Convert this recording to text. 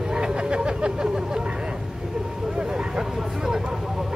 逆に冷たい。